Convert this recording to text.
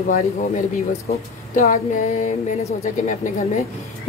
मुबारक हो मेरे व्यूअर्स को। तो आज मैंने सोचा कि मैं अपने घर में।